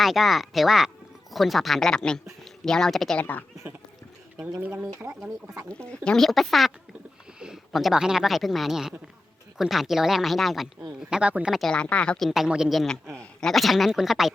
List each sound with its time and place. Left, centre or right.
0.0 s speech: centre
3.2 s speech: left
3.6 s speech: right
5.7 s speech: centre
11.1 s speech: centre
11.7 s speech: centre
12.3 s speech: centre